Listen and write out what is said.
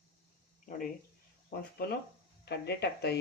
ನೋಡಿ, ಒಂದು ಸ್ಪೂನು ಕಡಲೆ ಹಾಕ್ತಾಯಿದ್ದೀನಿ.